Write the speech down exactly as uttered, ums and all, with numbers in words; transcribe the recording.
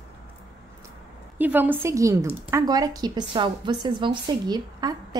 E vamos seguindo. Agora aqui, pessoal, vocês vão seguir até